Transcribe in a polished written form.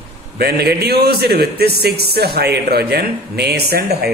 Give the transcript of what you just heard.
When reduced with 6 hydrogen, nascent.